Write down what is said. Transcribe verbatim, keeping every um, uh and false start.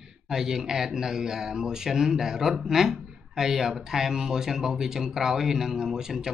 ហើយយើង add នៅ motion ដែលរត់ណាហើយបន្ថែម motion របស់វាចុងក្រោយហើយនិង motion ចុង។